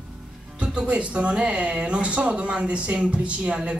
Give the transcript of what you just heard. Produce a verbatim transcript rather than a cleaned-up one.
Tutto questo non è, non sono domande semplici alle